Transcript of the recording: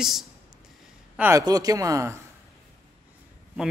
Ah, eu coloquei uma